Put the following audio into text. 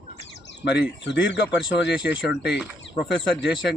మరి సుదీర్ఘ పరిశోధన చేసేటువంటి ప్రొఫెసర్ జయశంకర్.